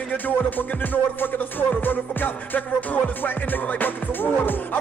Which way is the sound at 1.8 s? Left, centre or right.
Left.